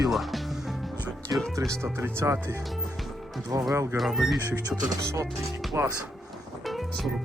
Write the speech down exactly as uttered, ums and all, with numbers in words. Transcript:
John Deere триста тридцять, два Велгера новіших чотириста і клас сорок.